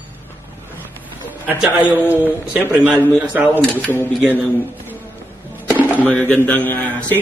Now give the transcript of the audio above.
At saka yung, siyempre, mahal mo yung asawa mo, gusto mo bigyan ng magagandang.